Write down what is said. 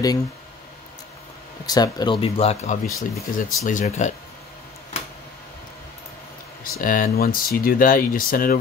Except it'll be black, obviously, because it's laser cut. And once you do that, you just send it over.